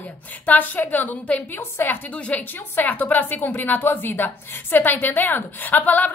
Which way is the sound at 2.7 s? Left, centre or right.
Left.